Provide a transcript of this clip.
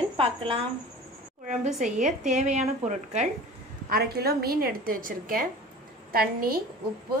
பார்க்கலாம். குழம்பு செய்ய தேவையான பொருட்கள்: 1/2 கிலோ மீன் எடுத்து வச்சுருக்கேன். தண்ணி, உப்பு.